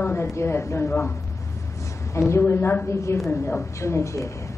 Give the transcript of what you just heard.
That you have done wrong, and you will not be given the opportunity again.